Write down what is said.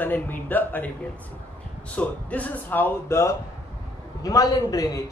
And meet the Arabian Sea. So this is how the Himalayan drainage.